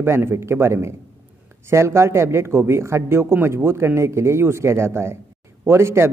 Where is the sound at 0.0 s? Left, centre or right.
Right.